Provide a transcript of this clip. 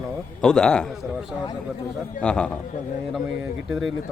ನಾವು. ಹೌದಾ? ಸರ್, ವರ್ಷ ವರ್ಷ ಬರ್ತೀವಿ ಸರ್. ಹಾಂ ಹಾಂ ಹಾಂ ನಮಗೆ ಗಿಟ್ಟಿದ್ರೆ ಇಲ್ಲಿ.